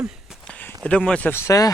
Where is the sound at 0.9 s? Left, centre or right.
Centre.